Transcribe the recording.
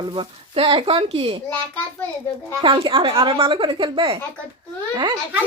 বলবো তো এখন কি কালকে আরো ভালো করে খেলবে? হ্যাঁ।